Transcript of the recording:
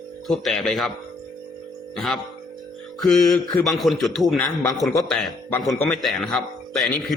ธูปแตกเลยครับ นะครับ คือบางคนจุดธูปนะ บางคนก็แตก บางคนก็ไม่แตกนะครับ แต่อันนี้คือ